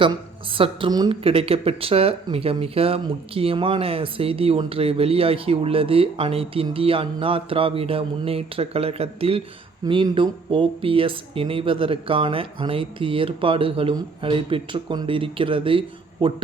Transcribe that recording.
சற்று முன் கிடைக்கப்பெற்ற மிக மிக முக்கியமான செய்தி ஒன்று வெளியாகி உள்ளது. அனைத்திந்திய அண்ணா திராவிட முன்னேற்றக் கழகத்தில் மீண்டும் ஓபிஎஸ் இணைவதற்கான அனைத்து ஏற்பாடுகளும் நடைபெற்று கொண்டிருக்கிறது.